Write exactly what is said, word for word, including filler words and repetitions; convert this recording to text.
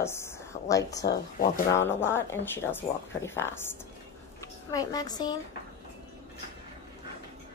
Does like to walk around a lot, and she does walk pretty fast. Right, Maxine?